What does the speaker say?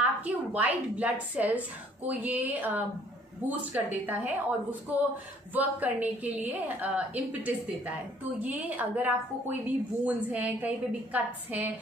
आपके white blood cells को ये बूस्ट कर देता है और उसको वर्क करने के लिए इम्पिटस देता है। तो ये अगर आपको कोई भी वूंड्स हैं, कहीं पे भी कट्स हैं,